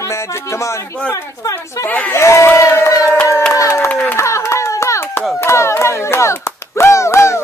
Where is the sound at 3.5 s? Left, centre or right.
Left.